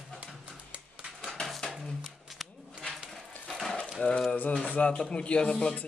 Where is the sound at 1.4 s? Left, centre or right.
Centre.